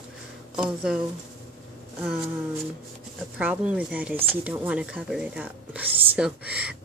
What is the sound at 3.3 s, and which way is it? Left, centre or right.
Speech, centre.